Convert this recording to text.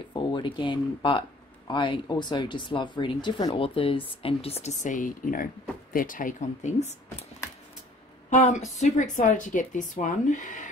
Forward again, but I also just love reading different authors and just to see, you know, their take on things. Super excited to get this one.